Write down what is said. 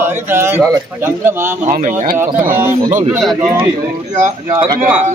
అవును.